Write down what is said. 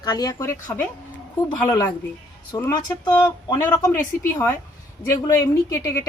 কালিয়া করে খাবে, খুব ভালো লাগবে। শোল মাছের তো অনেক রকম রেসিপি হয়, যেগুলো এমনি কেটে কেটে।